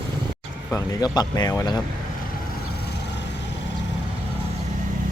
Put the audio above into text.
ฝั่งนี้ก็ปักแนวไว้แล้วครับ